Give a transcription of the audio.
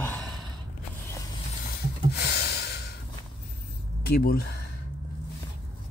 Cable.